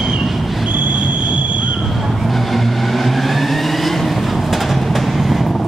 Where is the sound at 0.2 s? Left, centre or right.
Centre.